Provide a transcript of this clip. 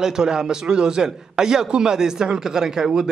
Xalaytole ahaa Mesut Özil ayaa ku maadeystay xulka qaranka.